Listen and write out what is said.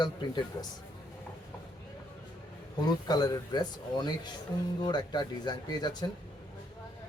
Printed dress, হলুদ কালারের dress, অনেক সুন্দর একটা ডিজাইন পেয়ে যাচ্ছেন।